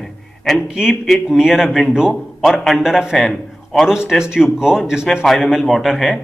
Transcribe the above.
And keep it near a window और under a fan, और उस टेस्ट tube को जिसमें 5 ml water है।